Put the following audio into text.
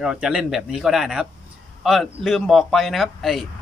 เราจะเล่นแบบนี้ก็ได้นะครับ ลืมบอกไปนะครับไอ